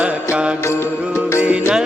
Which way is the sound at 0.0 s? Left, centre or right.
Centre.